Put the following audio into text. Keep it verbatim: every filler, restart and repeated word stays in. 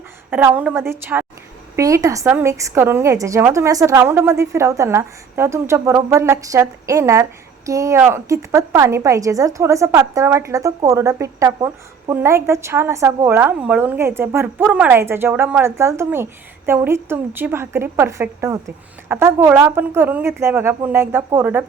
राऊंडमध्ये छान पीठ असं मिक्स करून घ्यायचं. जेव्हा तुम्ही असं राऊंडमध्ये फिरवताल ना तेव्हा तुमच्या बरोबर लक्षात येणार की कितपत पाणी पाहिजे. जर थोडंसं पातळ वाटलं तर कोरडं पीठ टाकून पुन्हा एकदा छान असा गोळा मळून घ्यायचा आहे. भरपूर मळायचा, जेवढं मळताल तुम्ही तेवढी तुमची भाकरी परफेक्ट होते. आता गोळा आपण करून घेतला आहे बघा. पुन्हा एकदा कोरडं.